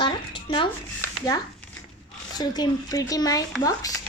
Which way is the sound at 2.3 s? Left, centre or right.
Centre.